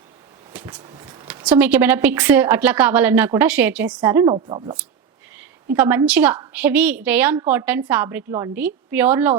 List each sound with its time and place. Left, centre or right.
0.5 s speech: centre